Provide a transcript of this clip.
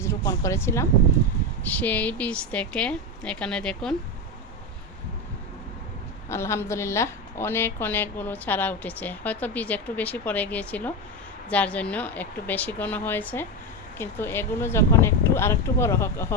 রোপণ করেছিলাম, সেই বীজ থেকে এখানে দেখুন আলহামদুলিল্লাহ অনেক অনেকগুলো চারা উঠেছে। হয়তো বীজ একটু বেশি পড়ে গিয়েছিল, যার জন্য একটু বেশি ঘন হয়েছে, কিন্তু এগুলো যখন একটু আর একটু বড়।